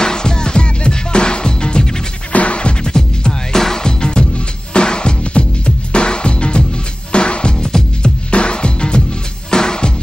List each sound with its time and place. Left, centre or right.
0.0 s music: left
2.3 s music: left
2.9 s music: left